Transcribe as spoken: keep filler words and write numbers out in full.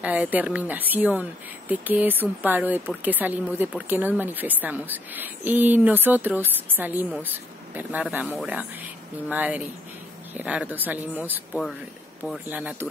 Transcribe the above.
La determinación de qué es un paro, de por qué salimos, de por qué nos manifestamos. Y nosotros salimos, Bernarda Mora, mi madre, Gerardo, salimos por, por la naturaleza.